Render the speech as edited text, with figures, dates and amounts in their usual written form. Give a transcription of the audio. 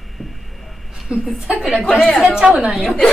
さくら画質がちゃうなんよ。